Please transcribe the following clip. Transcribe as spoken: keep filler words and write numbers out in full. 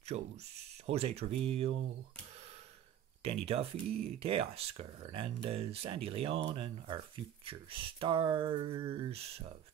Jose Trevino, Danny Duffy, Teoscar Hernandez, Sandy Leon, and our future stars of